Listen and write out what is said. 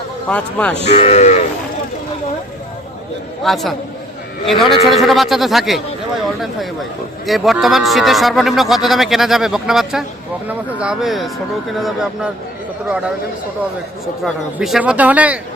5 মাস। আচ্ছা, এই ধরনের ছোট ছোট বাচ্চা তো থাকে। হ্যাঁ ভাই, অল টাইম থাকে ভাই। এই বর্তমান শীতে সর্বনিম্ন কত দামে কেনা যাবে বকনা বাচ্চা? বকনা মাসে যাবে, ছোট কেনা যাবে আপনার 17-18, কিন্তু ছোট হবে একটু। 17-18, 20-এর মধ্যে হলে।